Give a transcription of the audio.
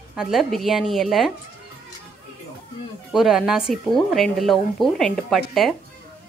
அதில் பிரியாணி இலை, ஒரு அன்னாசி பூ, 2 லவம்பூ, 2 பட்டை.